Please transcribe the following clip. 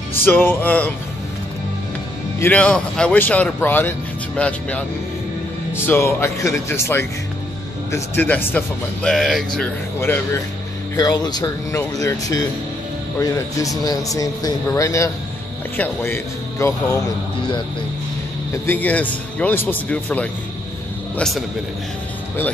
So, you know, I wish I would have brought it to Magic Mountain so I could have just did that stuff on my legs or whatever. Harold was hurting over there too. Or, you know, Disneyland, same thing. But right now, I can't wait. Go home and do that thing. And thing is, you're only supposed to do it for like less than a minute. Maybe like